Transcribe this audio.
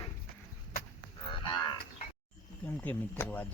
કેમ કે મિત્રો, આજે.